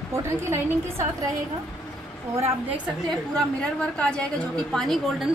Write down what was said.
Cotton की lining के साथ रहेगा और आप देख सकते हैं पूरा मिरर वर्क आ जाएगा जो कि पानी गोल्डन।